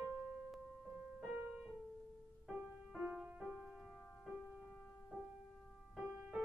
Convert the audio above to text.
(no speech)